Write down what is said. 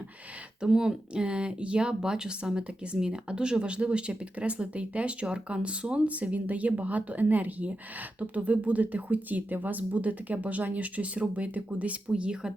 Тому я бачу саме такі зміни. А дуже важливо ще підкреслити й те, що аркан Сонце, він дає багато енергії. Тобто ви будете хотіти, у вас буде таке бажання щось робити, кудись поїхати.